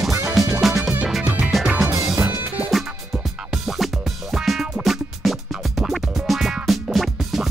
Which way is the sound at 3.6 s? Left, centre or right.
Centre.